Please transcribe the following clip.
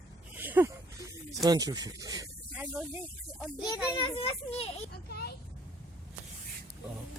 Zmęczył się ktoś. Albo gdzieś oddycha. Jedyna z was nie. Okej?